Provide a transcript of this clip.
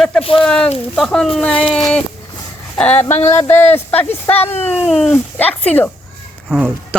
তখন বাংলাদেশ পাকিস্তান এক ছিল। হ্যাঁ।